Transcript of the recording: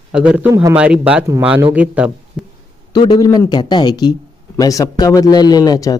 अगर तुम हमारी बात मानोगे तब। तो डेविलमैन कहता है कि मैं सबका बदला लेना चाहता।